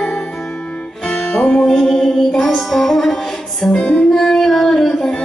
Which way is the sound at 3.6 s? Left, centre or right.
Left.